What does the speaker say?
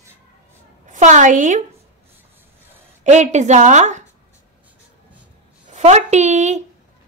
5 8 za 40.